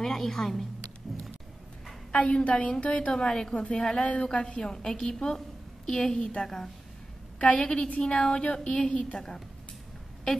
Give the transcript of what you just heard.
Y Jaime. Ayuntamiento de Tomares, Concejala de Educación, Equipo IES Ítaca. Calle Cristina Hoyos, IES Ítaca.